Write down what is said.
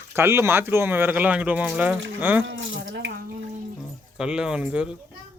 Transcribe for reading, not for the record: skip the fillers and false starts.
கல் மாற்றிடுவோமா? வேறு கல்லை வாங்கிடுவோமாம்ல? ஆ. முதல்ல வாங்கணும். கல் வந்து.